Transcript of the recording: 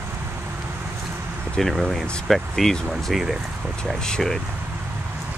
I didn't really inspect these ones either, which I should.